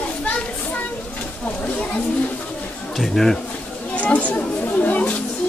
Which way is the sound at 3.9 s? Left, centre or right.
Left.